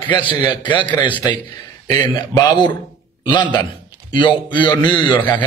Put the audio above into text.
kaga kiraystay baabuur London iyo New York.